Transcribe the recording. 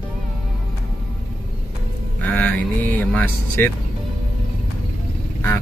Nah, ini Masjid.